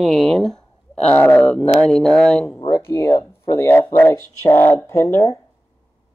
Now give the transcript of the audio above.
Out of 99, rookie for the Athletics, Chad Pinder.